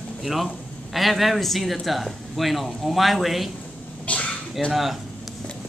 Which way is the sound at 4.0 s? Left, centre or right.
Left.